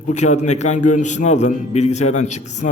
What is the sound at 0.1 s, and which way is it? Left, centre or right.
A man's voice, left.